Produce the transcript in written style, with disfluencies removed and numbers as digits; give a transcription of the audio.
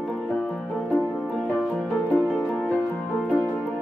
(no speech)